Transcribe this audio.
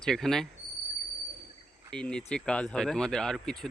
এখানে এই নিচে কাজ হবে। তোমাদের আরো কিছু।